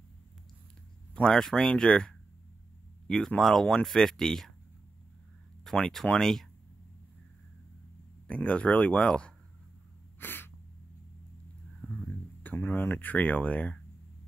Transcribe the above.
Polaris Ranger Youth Model 150 2020. Thing goes really well. Coming around a tree over there.